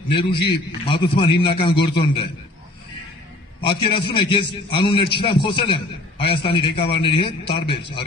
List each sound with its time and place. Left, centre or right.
0.1 s a man's voice: centre
3.6 s a man's voice: centre